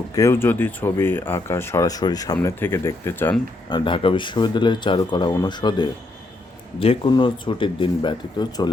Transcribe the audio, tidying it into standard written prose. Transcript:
কেউ যদি ছবি আঁকা সরাসরি সামনে থেকে দেখতে চান, ঢাকা বিশ্ববিদ্যালয়ের চারুকলা অনুষদে যে কোনো ছুটির দিন ব্যতীত চলে।